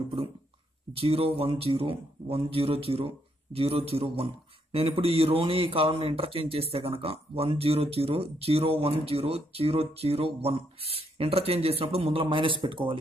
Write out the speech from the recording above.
ఇప్పుడు 0 1 0 1 0 0 0 0 1. నేను ఇప్పుడు ఈ రోని ఈ కాలంని ఇంటర్చేంజ్ చేస్తే కనుక 1 0 0 0 1 0 0 0 1 ఇంటర్చేంజ్ చేసినప్పుడు ముందర మైనస్ పెట్టుకోవాలి.